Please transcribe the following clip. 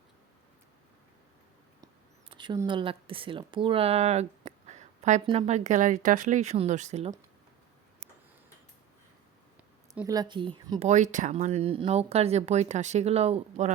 সুন্দর লাগতেছিল। পুরা 5 নাম্বার গ্যালারিটা আসলেই সুন্দর ছিল। এগুলা কি বৈঠা, মানে নৌকার যে বৈঠা সেগুলোও ওরা।